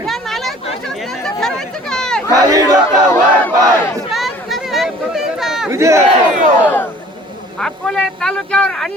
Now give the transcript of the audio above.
या नालायक प्रशासनाचं करायचं काय? खाली डोकं वर पाय. शेतकरी एकजुटीचा. विजय असो. अकोले तालुक्यावर.